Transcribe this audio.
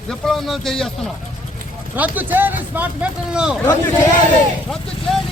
విప్లవం తెలియజేస్తున్నాం. రద్దు చేయాలి స్మార్ట్ మీటర్లను, రద్దు చేయాలి. రద్దు చేయాలి.